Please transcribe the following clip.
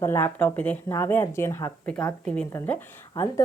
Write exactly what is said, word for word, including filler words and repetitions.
Laptop ಇದೆ, ನಾವೇ ಅರ್ಜಿಯನ್ನು ಹಾಕ್ಬೇಕು ಹಾಕ್ತೀವಿ ಅಂತಂದರೆ ಅಂಥ.